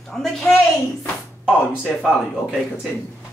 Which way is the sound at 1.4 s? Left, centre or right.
Centre.